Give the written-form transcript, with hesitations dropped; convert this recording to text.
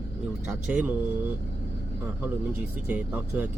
Yus tsav tsheb mus hauj lwm me ntsis xwb ces tau tsuag.